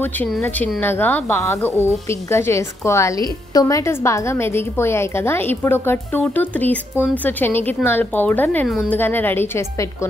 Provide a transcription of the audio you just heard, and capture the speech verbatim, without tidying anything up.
చిన్న చిన్నగా బాగా ఓపిగ్గా చేసుకోవాలి. టొమాటోస్ బాగా మెదిగిపోయాయి కదా. ఇప్పుడు ఒక two to three spoons శనగిత్తనాల powder నేను ముందుగానే రెడీ చేసి పెట్టుకున్నాను.